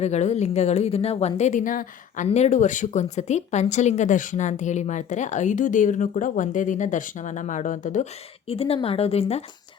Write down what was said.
ಲಿಂಗಗಳು ಇದನ್ನು ಒಂದೇ ದಿನ 12 ವರ್ಷಕ್ಕೊಂದ್ಸತಿ ಪಂಚಲಿಂಗ ದರ್ಶನ ಅಂತ ಹೇಳಿ ಮಾಡ್ತಾರೆ. 5 ದೇವ್ರನ್ನೂ ಕೂಡ ಒಂದೇ ದಿನ ದರ್ಶನವನ್ನು ಮಾಡುವಂಥದ್ದು. ಇದನ್ನು ಮಾಡೋದ್ರಿಂದ.